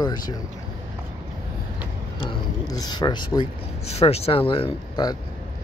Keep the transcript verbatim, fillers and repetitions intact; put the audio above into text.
Storage unit. Um, this first week, this first time in about.